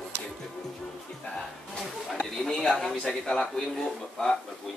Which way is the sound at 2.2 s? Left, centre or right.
Centre.